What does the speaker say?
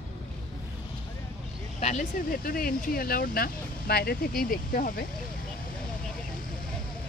প্যালেসের ভেতরে entry allowed না, বাইরে থেকেই দেখতে হবে।